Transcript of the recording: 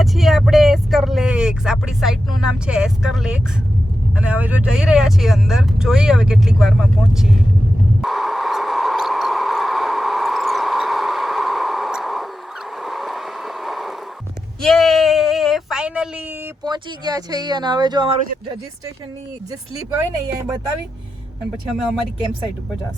છીએ આપણે એસ્કર લેક્સ. આપણી સાઇટનું નામ છે એસ્કર લેક્સ અને હવે જો જઈ રહ્યા છીએ અંદર, જોઈએ હવે કેટલીક વારમાં પહોંચીએ. યે, ફાઇનલી પહોંચી ગયા છે અને હવે જો અમારું જે રજિસ્ટ્રેશનની જે સ્લીપ હોય ને એ અહીં બતાવી અને પછી અમે અમારી કેમ્પ સાઇટ ઉપર જશું.